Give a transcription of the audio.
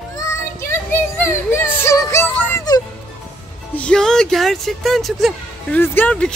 Çok hızlıydı. Çok hızlıydı. Ya gerçekten çok güzel. Rüzgar bir